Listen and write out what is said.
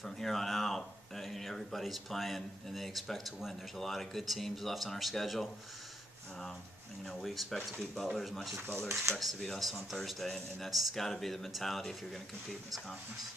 From here on out, everybody's playing and they expect to win. There's a lot of good teams left on our schedule. We expect to beat Butler as much as Butler expects to beat us on Thursday, and that's got to be the mentality if you're going to compete in this conference.